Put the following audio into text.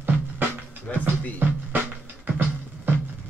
So that's the beat.